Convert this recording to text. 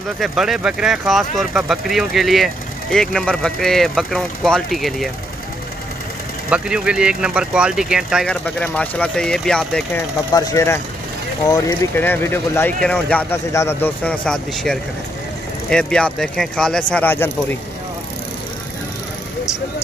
से बड़े बकरे हैं, ख़ास तौर पर बकरियों के लिए एक नंबर बकरे, बकरों क्वालिटी के लिए, बकरियों के लिए एक नंबर क्वालिटी के हैं टाइगर बकरे माशाल्लाह से। ये भी आप देखें बब्बर शेर हैं और ये भी करें। वीडियो को लाइक करें और ज़्यादा से ज़्यादा दोस्तों के साथ भी शेयर करें। ये भी आप देखें खालिस है राजनपुरी।